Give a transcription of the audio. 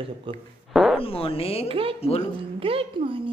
सबको। Good morning बोलो। Good morning.